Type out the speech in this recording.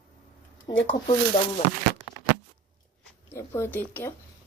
근데 거품이 너무 많네요. 네, 보여드릴게요.